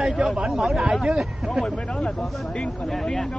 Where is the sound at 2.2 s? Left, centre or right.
Centre.